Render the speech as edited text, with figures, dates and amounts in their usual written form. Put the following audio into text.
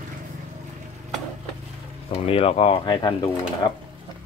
ตรงนี้เราก็ให้ท่านดูนะครับ